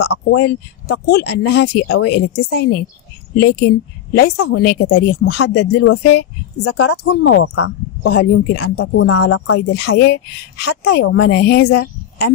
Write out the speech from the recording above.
أقوال تقول أنها في أوائل التسعينات، لكن ليس هناك تاريخ محدد للوفاة ذكرته المواقع. وهل يمكن أن تكون على قيد الحياة حتى يومنا هذا أم؟